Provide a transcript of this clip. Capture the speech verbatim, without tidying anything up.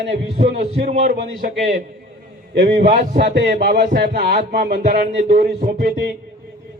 અને વિશ્વનો શિરમોર બની શકે એવી વાત સાથે બાબા સાહેબના હાથમાં બંધારણની દોરી સોંપી હતી.